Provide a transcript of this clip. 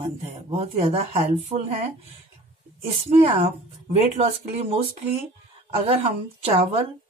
है, बहुत ज़्यादा हेल्पफुल है। इसमें आप वेट लॉस के लिए मोस्टली अगर हम चावल